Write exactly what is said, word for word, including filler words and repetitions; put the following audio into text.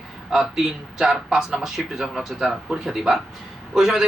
তিন চার পাঁচ নাম্বার শিফটে যখন হচ্ছে যারা পরীক্ষা দিবা, ওই সময়।